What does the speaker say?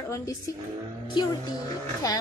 On the security cam.